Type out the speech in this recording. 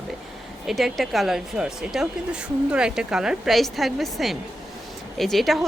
এটা একটা colour viewers, এটাও কিন্তু সুন্দর একটা কালার, প্রাইস থাকবে সেম। এই যে এটা।